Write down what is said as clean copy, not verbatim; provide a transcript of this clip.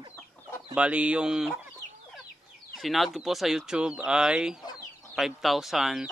Bali yung sinahod ko po sa YouTube ay 5,000.